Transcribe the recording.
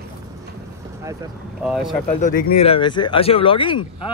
शक्ल तो दिख नहीं रहा है वैसे। अच्छा व्लॉगिंग?